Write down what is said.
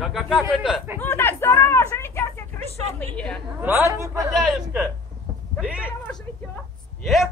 Так, а как это? Ну так здорово живите, все крещёные. Здравствуй, хозяюшка. Так здорово живите. Эх,